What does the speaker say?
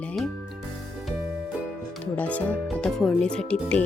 आहे थोडासा. आता फोडणीसाठी तेल.